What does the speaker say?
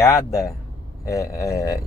É,